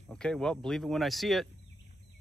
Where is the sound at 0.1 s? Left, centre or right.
Centre.